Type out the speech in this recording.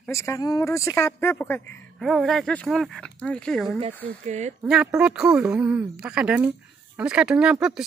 Wis gak ngurusi kabeh pokoke. Oh, saiki wis ngono iki yo. Nyaplutku, tak kandhani. Wis kadung nyaplut.